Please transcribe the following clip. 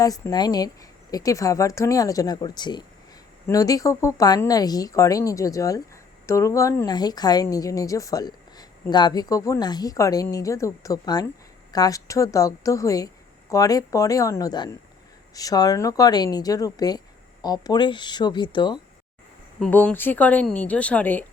Class 9-এর একটি ভাবার্থ নিয়ে আলোচনা করছি। নদী কভু পান নাহি করে নিজ জল, তরুগণ নাহি খায় নিজ নিজ ফল। গাভী কভু নাহি করে নিজ দুগ্ধ পান, কাষ্ঠ দগ্ধ হয়ে করে পরে অন্নদান। স্বর্ণ করে নিজ রূপে অপরে শোভিত, বংশী করে নিজ স্বরে।